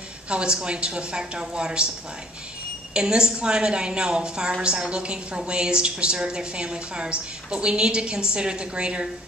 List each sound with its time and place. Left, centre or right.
0.3 s a woman's voice: centre
2.9 s a woman's voice: centre